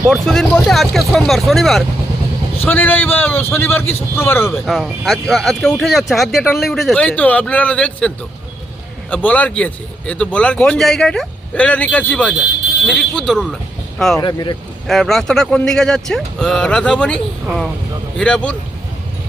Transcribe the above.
পরশু দিন বলতে আজকে সোমবার, শনিবার। শনি রবিবার, শনিবার কি শুক্রবার হবে। হ্যাঁ, আজকে উঠে যাচ্ছে, হাত দিয়ে টানলেই উঠে যাচ্ছে। ওই তো আপনারা দেখছেন তো, বলার কি আছে? এ তো বলার কোন জায়গা এটা? এটা নিকাশি বাজার, মিরিকপুর ধরুন না। হ্যাঁ, রাস্তাটা কোন দিকে যাচ্ছে? রাধামণি, ও। হীরাপুর।